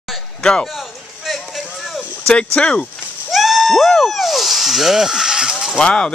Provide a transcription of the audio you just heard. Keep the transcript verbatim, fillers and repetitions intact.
Go. Take two. Woo! Yeah. Wow.